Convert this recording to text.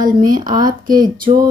में आपके जो